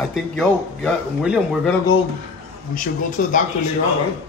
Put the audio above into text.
I think, yo, yeah, William, we're gonna go. We should go to the doctor later on, right?